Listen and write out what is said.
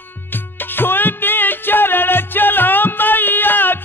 छुई के चरण चलो मैया।